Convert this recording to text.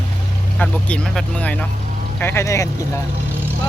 คันบ่กินมันผัดเมื่อยเนาะ ใครๆ แน่คันกินแล้ว